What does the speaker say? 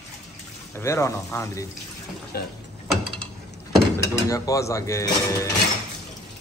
È vero o no, Andri? Certo. Perché l'unica cosa che.